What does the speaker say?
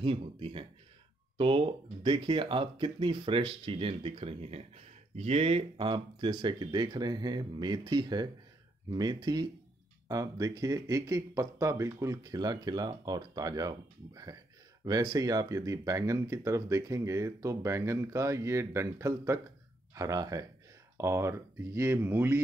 होती हैं। तो देखिए आप कितनी फ्रेश चीज़ें दिख रही हैं। ये आप जैसे कि देख रहे हैं मेथी है। मेथी आप देखिए एक एक पत्ता बिल्कुल खिला खिला और ताज़ा है। वैसे ही आप यदि बैंगन की तरफ देखेंगे तो बैंगन का ये डंठल तक हरा है। और ये मूली।